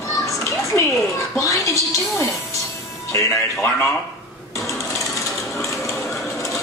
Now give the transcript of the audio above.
Excuse me. Why did you do it? Teenage hormone.